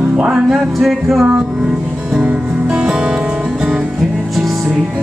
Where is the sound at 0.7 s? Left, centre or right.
Centre.